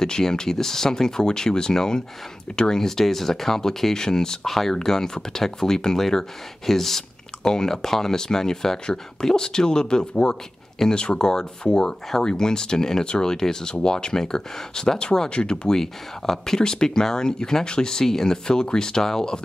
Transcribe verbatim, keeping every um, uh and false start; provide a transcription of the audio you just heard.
The G M T. This is something for which he was known during his days as a complications hired gun for Patek Philippe and later his own eponymous manufacturer. But he also did a little bit of work in this regard for Harry Winston in its early days as a watchmaker. So that's Roger Dubuis. Uh, Peter Speake-Marin, you can actually see in the filigree style of